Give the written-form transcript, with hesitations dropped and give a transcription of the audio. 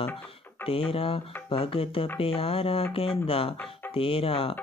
तेरा भगत प्यारा कहंदा, तेरा।